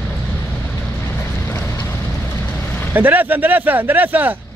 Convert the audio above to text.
Endereza, endereza, endereza.